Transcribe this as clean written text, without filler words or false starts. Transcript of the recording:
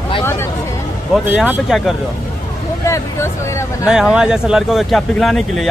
बहुत अच्छे हैं। बहुत। यहाँ पे क्या कर रहे हो? घूम रहे हैं, वीडियोस वगैरह बना। नहीं, हमारे जैसे लड़कों को क्या पिघलाने के लिए?